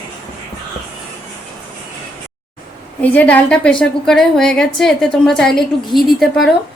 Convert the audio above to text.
এই যে ডালটা প্রেশার কুকারে হয়ে গেছে, এতে তোমরা চাইলে একটু ঘি দিতে পারো।